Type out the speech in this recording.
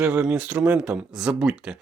Інструментом забудьте.